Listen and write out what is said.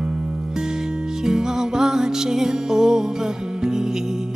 You are watching over me.